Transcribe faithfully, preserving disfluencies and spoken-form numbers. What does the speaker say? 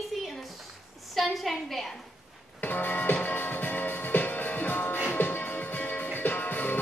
And the Sunshine Band.